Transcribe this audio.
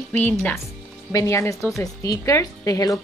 Divinas. Venían estos stickers de Hello.